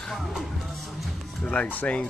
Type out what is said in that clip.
It's like same.